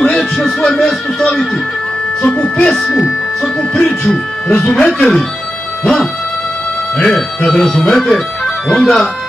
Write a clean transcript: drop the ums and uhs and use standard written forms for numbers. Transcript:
Reč na svoje mesto staviti, svaku pesmu, svaku priču, razumete li? A? E, kad razumete, onda.